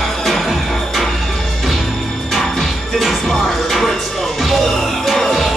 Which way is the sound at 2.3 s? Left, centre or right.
Centre.